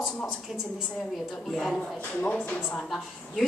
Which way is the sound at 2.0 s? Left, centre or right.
Left.